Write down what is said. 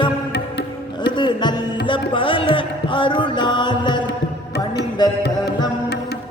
அது நல்ல பல அருளாளர் பணிந்த தலம்.